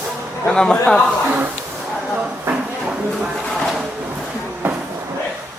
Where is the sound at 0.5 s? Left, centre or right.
Centre.